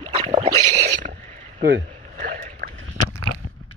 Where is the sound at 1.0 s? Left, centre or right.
Right.